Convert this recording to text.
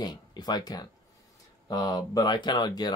If I can. But I cannot get